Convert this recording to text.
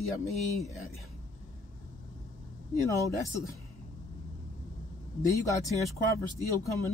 I mean, you know, that's a. Then you got Terence Crawford still coming.